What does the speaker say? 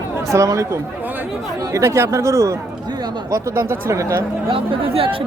আসসালামু আলাইকুম। এটা কি আপনার গরু? কত দাম চাচ্ছিলেন এটা? দাম।